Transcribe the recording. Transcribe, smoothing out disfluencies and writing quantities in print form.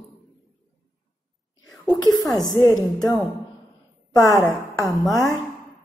O que fazer, então, para amar?